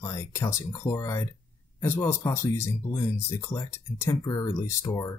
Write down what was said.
like calcium chloride, as well as possibly using balloons to collect and temporarily store